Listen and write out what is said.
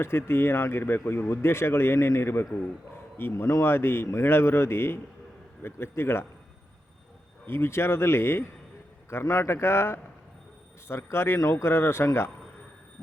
ಸ್ಥಿತಿ ಏನಾಗಿರಬೇಕು, ಇವ್ರ ಉದ್ದೇಶಗಳು ಏನೇನು ಇರಬೇಕು, ಈ ಮನುವಾದಿ ಮಹಿಳಾ ವಿರೋಧಿ ವ್ಯಕ್ತಿಗಳ ಈ ವಿಚಾರದಲ್ಲಿ ಕರ್ನಾಟಕ ಸರ್ಕಾರಿ ನೌಕರರ ಸಂಘ.